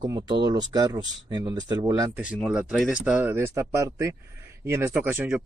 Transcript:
Como todos los carros, en donde está el volante, sino la trae de esta parte. Y en esta ocasión yo